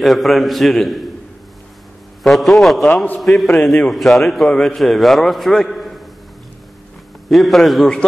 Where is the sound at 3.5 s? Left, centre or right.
Centre.